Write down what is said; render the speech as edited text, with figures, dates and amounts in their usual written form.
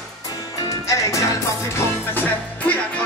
Hey, girl, back it up, me say. We are.